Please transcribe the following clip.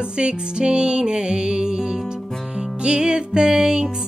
16:8. Give thanks.